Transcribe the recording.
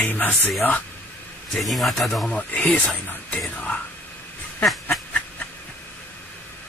いますよ。銭形堂の栄西なんてのは。